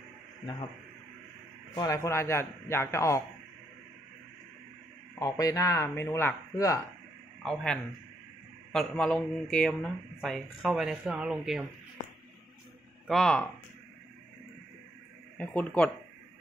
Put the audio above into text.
นะครับ ก็หลายคนอาจจะอยากจะออกไปหน้าเมนูหลักเพื่อเอาแผ่นมาลงเกมนะ ใส่เข้าไปในเครื่องแล้วลงเกม ก็ ให้คุณกด